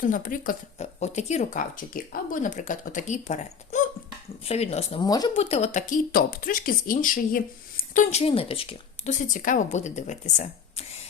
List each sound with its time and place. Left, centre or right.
0.0 s speech: left